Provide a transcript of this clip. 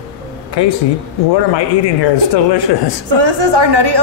Casey, what am I eating here? It's delicious. So this is our Nutty.